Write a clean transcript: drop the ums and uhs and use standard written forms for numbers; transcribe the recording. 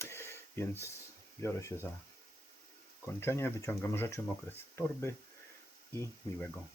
Więc biorę się za kończenie, wyciągam rzeczy mokre z torby i miłego